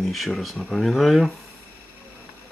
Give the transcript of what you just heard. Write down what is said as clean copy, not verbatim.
Еще раз напоминаю.